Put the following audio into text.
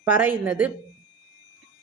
പറയുന്നത്.